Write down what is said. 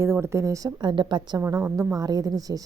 ചെയ്ത് കൊടുത്തതിന് ശേഷം അതിന്റെ പച്ചമണം ഒന്ന് മാറിയതിന് ശേഷം.